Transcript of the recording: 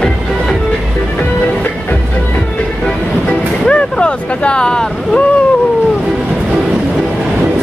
Terus kejar.